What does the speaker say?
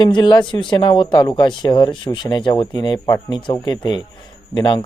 जिल्हा शिवसेना व तालुका शहर शिवसेनेच्या वतीने पाटणी चौक येथे दिनांक.